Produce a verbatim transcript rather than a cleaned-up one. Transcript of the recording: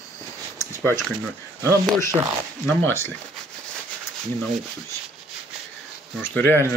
Испачканную. Она больше на масле, не на уксусе. Потому что реально.